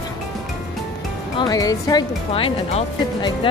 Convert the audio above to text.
Oh my god, it's hard to find an outfit like that.